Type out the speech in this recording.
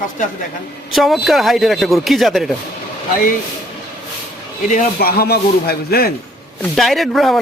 ফার্স্টে আছে দেখান। চমৎকার হাইটের একটা গরু, কি জাতের এটা? ভাই, এটা হলো ব্রাহমা গরু ভাই, বুঝলেন? ডাইরেক্ট ব্রাহ্মণ।